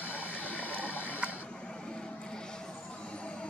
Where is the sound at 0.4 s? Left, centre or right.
Left.